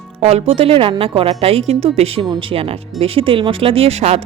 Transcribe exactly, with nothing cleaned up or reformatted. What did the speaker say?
অল্প তেলে রান্না করাটাই কিন্তু বেশি মুন্সিয়ানার। বেশি তেল মশলা দিয়ে স্বাদ।